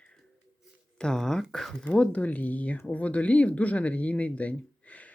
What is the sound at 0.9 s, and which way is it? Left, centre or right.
Speech, centre.